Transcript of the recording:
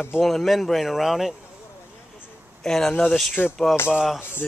Bouligand membrane around it, and another strip of the